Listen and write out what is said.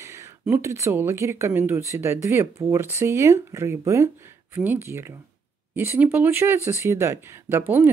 Нутрициологи рекомендуют съедать 2 порции рыбы в неделю. Если не получается съедать, дополни.